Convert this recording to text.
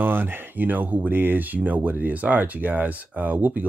On, you know who it is, you know what it is. All right, you guys, Whoopi.